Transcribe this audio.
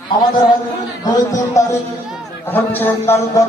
আমাদের 2-3 তারিখ হচ্ছে কাল।